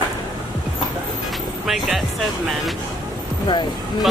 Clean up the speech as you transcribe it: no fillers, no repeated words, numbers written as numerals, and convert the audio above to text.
My gut says men. Right.